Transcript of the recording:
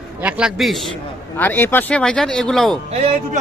1,20,000। আর এই পাশে ভাইজান এগুলাও? এই দুটো।